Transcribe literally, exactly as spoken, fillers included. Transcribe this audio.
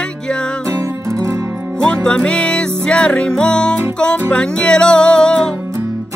Ella junto a mí se arrimó un compañero.